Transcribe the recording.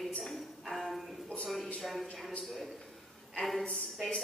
Also on the East Rand of Johannesburg, and it's based